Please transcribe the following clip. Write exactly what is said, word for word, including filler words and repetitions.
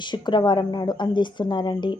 శుక్రవారం నాడు అందిస్తున్నారండి.